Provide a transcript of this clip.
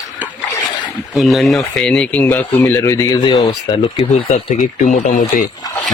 অন্যান্য ফেনী কিংবা কুমিল্লার ওইদিকে যে অবস্থা, লক্ষ্মীপুর তার থেকে একটু মোটামুটি।